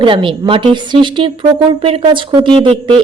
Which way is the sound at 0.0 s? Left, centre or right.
Right.